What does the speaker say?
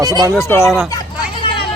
Bus బంద్ చేసుకోవాలన్నా.